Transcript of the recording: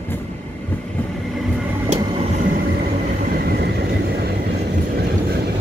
(no speech)